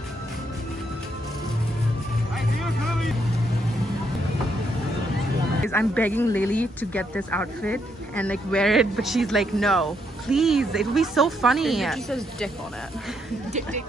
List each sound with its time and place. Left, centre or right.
2.6 s vehicle: centre
5.7 s speech: centre
13.5 s speech: centre